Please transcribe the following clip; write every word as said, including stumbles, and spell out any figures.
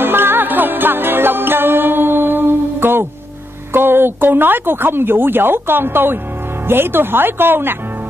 Má không bằng lòng đâu. Cô, cô, cô nói cô không dụ dỗ con tôi. Vậy tôi hỏi cô nè.